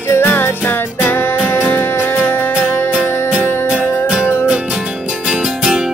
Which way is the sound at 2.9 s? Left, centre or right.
Centre.